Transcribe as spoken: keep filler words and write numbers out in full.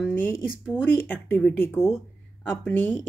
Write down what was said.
हमने इस पूरी एक्टिविटी को अपनी।